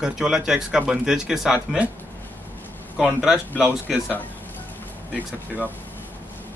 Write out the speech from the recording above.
Gharchola checks का बंधेज के साथ में कॉन्ट्रास्ट ब्लाउज के साथ देख सकते हो आप।